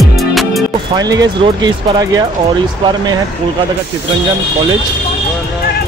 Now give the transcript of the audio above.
तो finally guys road के इस पार आ गया और इस पार में है कोलकाता का चितरंजन कॉलेज।